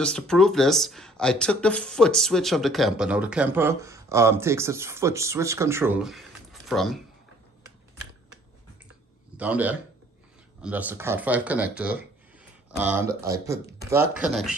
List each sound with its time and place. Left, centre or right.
0.0 s speech: centre
9.4 s speech: centre